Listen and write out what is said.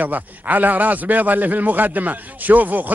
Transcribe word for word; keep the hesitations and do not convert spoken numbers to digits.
على راس بيضة اللي في المقدمة. شوفوا.